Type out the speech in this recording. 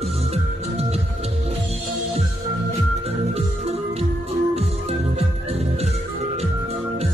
(no speech)